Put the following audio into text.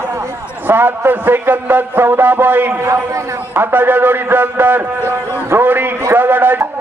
7 second 14 point. आताच्या जोडीचं अंतर जोडी क गटाची.